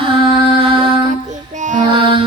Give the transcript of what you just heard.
กัดอีกแล้ว